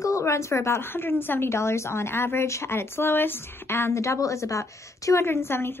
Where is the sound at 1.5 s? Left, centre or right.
Left.